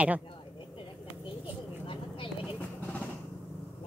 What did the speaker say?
Thôi.